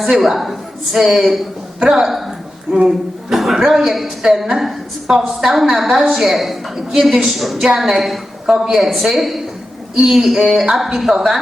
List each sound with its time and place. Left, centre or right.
0.0 s a woman's voice: centre
2.7 s music: centre
3.3 s a woman's voice: centre
8.5 s a woman's voice: centre
8.8 s a woman's voice: centre